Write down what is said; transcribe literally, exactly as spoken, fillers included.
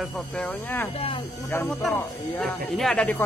Hotelnya. Udah muter-muter. Yanto, iya. Ini ada di.